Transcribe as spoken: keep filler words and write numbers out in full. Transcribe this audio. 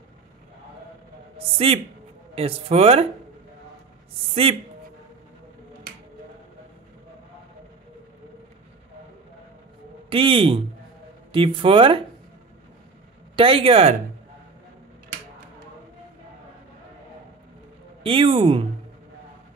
Sheep, S for sheep. T, T for tiger. U.